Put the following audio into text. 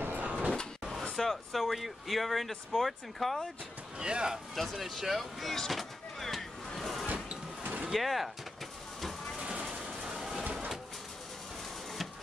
So were you ever into sports in college? Yeah, doesn't it show? Yeah.